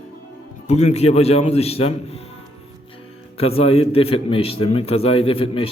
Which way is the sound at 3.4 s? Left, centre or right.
Left.